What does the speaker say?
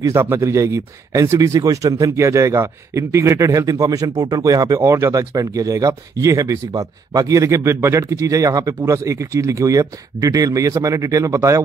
की स्थापना करी जाएगी, एनसीडीसी को स्ट्रेंथन किया जाएगा, integrated health information portal को यहाँ पे और ज्यादा एक्सपेंड किया जाएगा। ये है बेसिक बात। बाकी ये देखिए बजट की चीज है, यहाँ पे पूरा एक एक चीज लिखी हुई है डिटेल में, ये सब मैंने डिटेल में बताया।